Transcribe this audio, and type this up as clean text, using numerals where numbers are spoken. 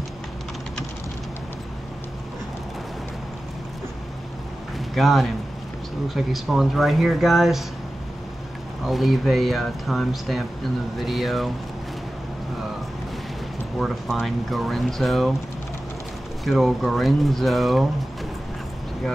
Got him. So it looks like he spawns right here, guys. I'll leave a timestamp in the video of where to find Gorenzo. Good old Gorenzo.